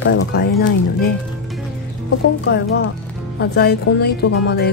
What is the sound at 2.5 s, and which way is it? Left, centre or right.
Speech, left.